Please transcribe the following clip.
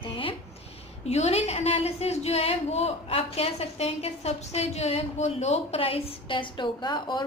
हैं। Urine analysis जो है वो आप कह सकते हैं कि सबसे जो है वो लो प्राइस टेस्ट होगा और।